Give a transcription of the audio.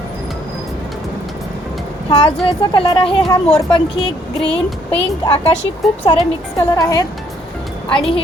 हा जो याचा कलर आहे हा मोरपंखी, ग्रीन, पिंक, आकाशी, खूप सारे मिक्स कलर आहेत. आणि ही.